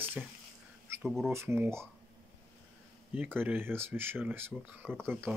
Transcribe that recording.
Чтобы рос мох и коряги освещались. Вот как-то так.